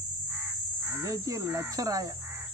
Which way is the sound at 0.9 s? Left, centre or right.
Right.